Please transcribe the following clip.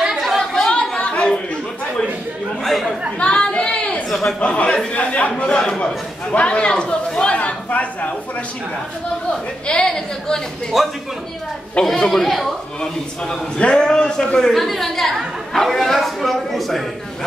Mami. Mami, atogona. Faza, ufuna shinga. Eh, nizogone pesa. Oh, usogole. Leo sogole. Mami, rondana. Awe anasukula kupusa.